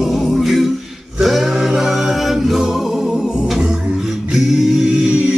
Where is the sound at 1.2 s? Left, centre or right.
Centre.